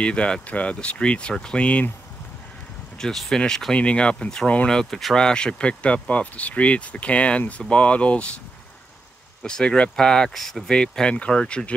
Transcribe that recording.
That the streets are clean. I just finished cleaning up and throwing out the trash I picked up off the streets, the cans, the bottles, the cigarette packs, the vape pen cartridges.